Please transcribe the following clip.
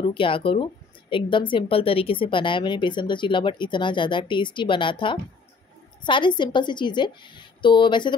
क्या करूँ, एकदम सिंपल तरीके से बनाया मैंने बेसन का चीला, बट इतना ज़्यादा टेस्टी बना था। सारी सिंपल सी चीज़ें। तो वैसे तो।